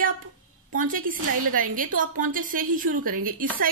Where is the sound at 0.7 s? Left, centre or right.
Right.